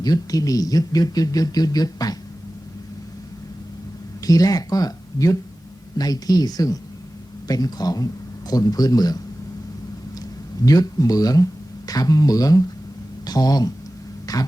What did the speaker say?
ยึดที่นี่ยึดยึดยึดยึดยึดยึดไป ทีแรกก็ยึดในที่ซึ่งเป็นของคนพื้นเมือง ยึดเหมืองทำเหมืองทองทำ